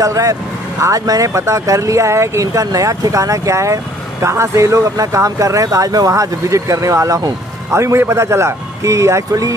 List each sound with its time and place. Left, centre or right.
0.0 s speech: right